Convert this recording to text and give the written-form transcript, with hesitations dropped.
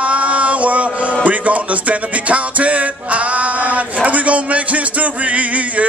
World. We gonna stand and be counted, and we gonna make history.